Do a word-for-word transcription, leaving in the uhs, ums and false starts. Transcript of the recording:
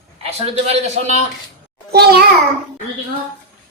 আসলে তো বাড়িতে শোনা। কি হলো? তুমি কি গো?